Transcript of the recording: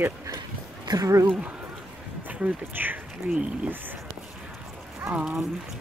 Through the trees.